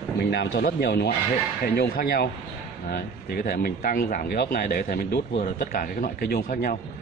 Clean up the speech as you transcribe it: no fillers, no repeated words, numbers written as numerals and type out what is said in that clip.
Mình làm cho rất nhiều loại hệ nhôm khác nhau. Đấy, thì có thể mình tăng giảm cái ốc này để có thể mình đút vừa được tất cả các loại cây nhôm khác nhau.